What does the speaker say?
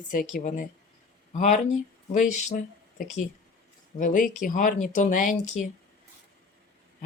Які вони гарні вийшли, такі великі, гарні, тоненькі.